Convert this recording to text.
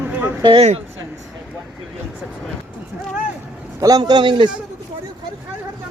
Hey. Kalam, kalam English.